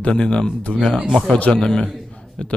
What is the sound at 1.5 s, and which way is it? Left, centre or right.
Speech, left.